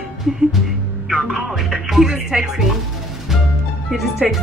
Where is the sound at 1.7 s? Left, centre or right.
Centre.